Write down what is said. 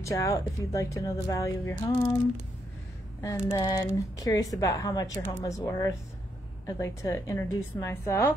Reach out if you'd like to know the value of your home. And then curious about how much your home is worth. I'd like to introduce myself.